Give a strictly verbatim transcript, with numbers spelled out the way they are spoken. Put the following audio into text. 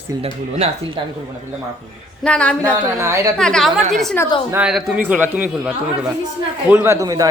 সিলটা খুলবো না, সিলটা আমি খুলবো না, সিলটা মা খুলবো। না না, আমি না তো। না না, এটা তুমি খুলবা, না, এটা আমার না, জিনিস না তো। না, এটা তুমি খুলবা, তুমি খুলবা, তুমি খুলবা, খুলবা তুমি। দাও।